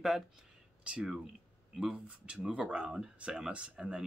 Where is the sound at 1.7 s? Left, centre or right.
Centre.